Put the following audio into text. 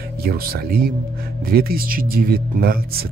Иерусалим, 2019.